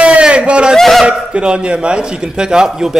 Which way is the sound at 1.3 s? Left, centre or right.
Right.